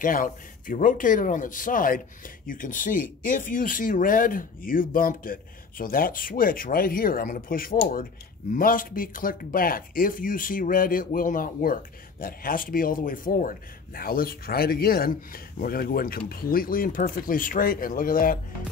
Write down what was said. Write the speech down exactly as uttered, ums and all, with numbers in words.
Out. If you rotate it on its side, you can see if you see red, you've bumped it. So that switch right here, I'm gonna push forward, must be clicked back. If you see red, it will not work. That has to be all the way forward. Now let's try it again. We're gonna go in completely and perfectly straight, and look at that.